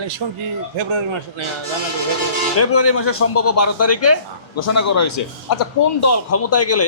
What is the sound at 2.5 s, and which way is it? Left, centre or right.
A man's voice, left.